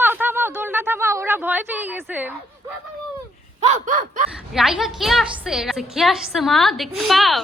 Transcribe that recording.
থামাও দোলনা থামাও, ওরা ভয় পেয়ে গেছে। রাইহা কে আসছে? কে আসছে মা, দেখতে পাও?